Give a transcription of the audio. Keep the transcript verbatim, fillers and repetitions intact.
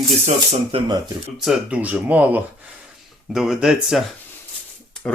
сімдесят сантиметрів. Це дуже мало. Доведеться.